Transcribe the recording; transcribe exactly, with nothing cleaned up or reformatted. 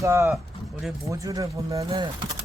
우리 모주를 보면은.